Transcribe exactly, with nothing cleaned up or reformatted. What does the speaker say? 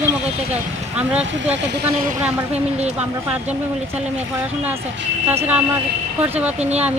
থেকে আমরা শুধু একটা দোকানের উপরে আমার ফ্যামিলি, আমরা পাঁচজন ফ্যামিলি, ছেলে মেয়ে পড়াশোনা আছে, তাছাড়া আমার খরচাপাতি নিয়ে আমি।